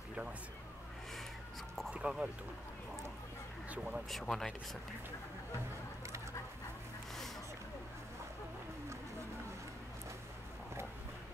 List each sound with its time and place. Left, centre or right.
2.0 s a sound: centre
3.6 s speech: centre
4.1 s speech: centre